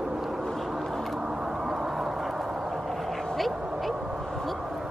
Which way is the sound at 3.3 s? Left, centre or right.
Centre.